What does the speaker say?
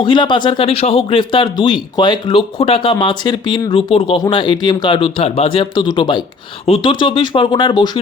মহিলা পাচারকারী সহ গ্রেফতার দুই, কয়েক লক্ষ টাকা মাছের পিন, রূপোর গহনা, এটিএম কার্ড উদ্ধার, বাজেয়াপ্ত দুটো বাইক। উত্তর 24 পরগনার।